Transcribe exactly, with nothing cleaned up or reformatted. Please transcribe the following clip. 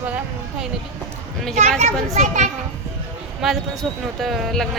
बघा, फायनली म्हणजे माझं पण स्वप्न माझं पण स्वप्न होतं लग्न.